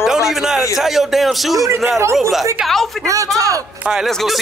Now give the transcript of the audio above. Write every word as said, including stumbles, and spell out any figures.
Don't even know how to tie your damn shoes, but not a Roblox. Pick an outfit. Real talk. All right, let's go see.